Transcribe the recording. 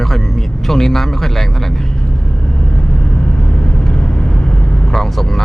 ไม่ค่อยมีช่วงนี้น้ำไม่ค่อยแรงเท่าไหร่นะ คลองส่งน้